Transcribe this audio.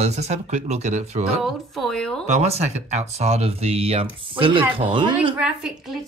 Let's have a quick look at it through it. Gold foil. But I want to take it outside of the silicone. We have holographic glitter.